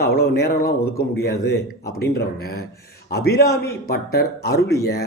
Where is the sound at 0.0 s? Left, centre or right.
Left.